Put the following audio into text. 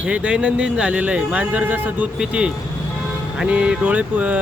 हे दैनंदिन झालेलं आहे. मांजर जसं दूध पिते आणि डोळे.